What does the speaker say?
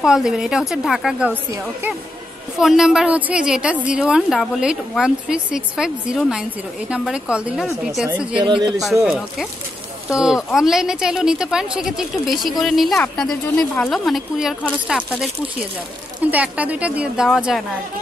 Call দেবেন। এটা হচ্ছে ঢাকা গাউসিয়া। ওকে, ফোন নাম্বার হচ্ছে যে এটা 01881365090, এই নাম্বারে কল দিলে ডিটেলসে জেনে নিতে পারবেন। ওকে, তো অনলাইনে চাইলেও নিতে পারেন, সেক্ষেত্রে একটু বেশি করে নিলে আপনাদের জন্য ভালো, মানে কুরিয়ার খরচটা আপনাদের পুষিয়ে যাবে, কিন্তু একটা দুইটা দিয়ে দেওয়া যায় না আর কি।